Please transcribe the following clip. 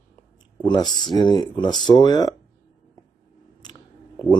Kuna soya, kuna.